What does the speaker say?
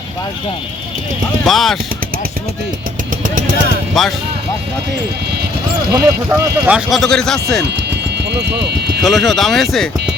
বাঁশ বাঁশ বাঁশ কত করে চাচ্ছেন? 1600। দাম হয়েছে?